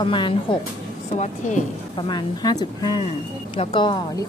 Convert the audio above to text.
ประมาณ6สวัสเทประมาณ 5.5 แล้วก็